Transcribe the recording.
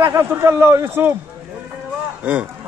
Yusuf.